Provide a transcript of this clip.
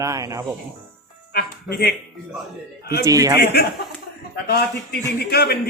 ได้นะครับผม อ่ะ มีเทค PG ครับ แล้วก็จริงๆ trigger เป็น